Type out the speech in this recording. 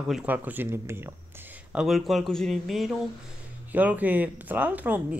Quel qualcosina in meno. Ha quel qualcosina in meno. Chiaro che tra l'altro.